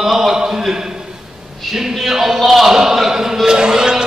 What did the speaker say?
Vaktidir. Şimdi Allah'ın yakınlığını.